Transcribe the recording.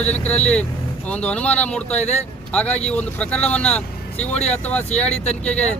ಸಾರ್ವಜನಿಕರಲ್ಲಿ ಒಂದು ಅನುಮಾನ ಮೂಡ್ತಾ ಇದೆ. ಹಾಗಾಗಿ ಈ ಒಂದು ಪ್ರಕರಣವನ್ನು COD ಅಥವಾ CID ತನಿಖೆಗೆ.